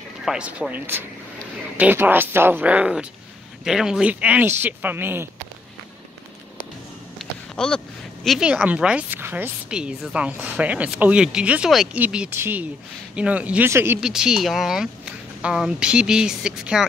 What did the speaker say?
Price point. People are so rude. They don't leave any shit for me. Oh look, even Rice Krispies is on clearance. Oh yeah, use your like EBT. You know, use your EBT on PB 6 count.